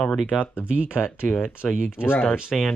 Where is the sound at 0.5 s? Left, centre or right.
Right.